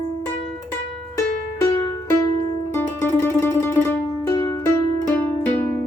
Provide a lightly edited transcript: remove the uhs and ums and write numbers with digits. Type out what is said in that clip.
(no speech)